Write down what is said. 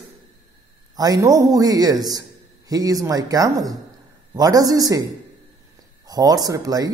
I know who he is. He is my camel. What does he say? Horse reply.